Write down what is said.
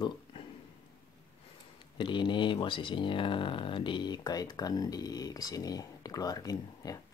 Jadi ini posisinya dikaitkan di sini, dikeluarkan ya.